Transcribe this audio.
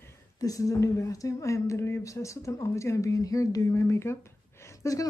This is a new bathroom. I am literally obsessed with. I'm always gonna be in here doing my makeup. There's gonna